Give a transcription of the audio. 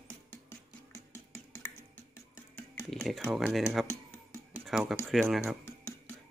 ตีให้เข้ากันเลยนะครับ เข้ากับเครื่องนะครับ